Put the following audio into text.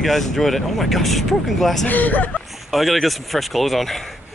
You guys enjoyed it. Oh my gosh, there's broken glass everywhere. I got to get some fresh clothes on.